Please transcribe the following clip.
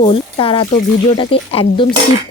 তারা তো ভিডিওটাকে একদম স্কিপ।